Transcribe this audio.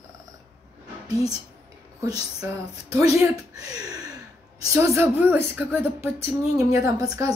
Пить хочется в туалет. Все забылось, какое-то подтемнение. Мне там подсказывают.